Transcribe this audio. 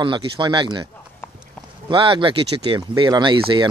Annak is majd megnő. Vágd le, kicsikém, Béla, ne izéljen.